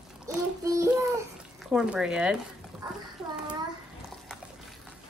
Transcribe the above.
Cornbread.